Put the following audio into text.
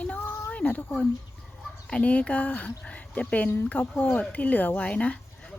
น้อยๆนะทุกคน อันนี้ก็ จะเป็นข้าวโพดที่เหลือไว้นะ